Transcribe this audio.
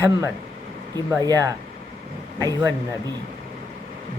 মুহাম্মদ কিংবা ইয়া আইয়ুহান নবী।